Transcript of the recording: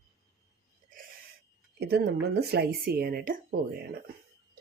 ഇത് നമ്മളൊന്ന് സ്ലൈസ് ചെയ്യാനായിട്ട് പോവുകയാണ്.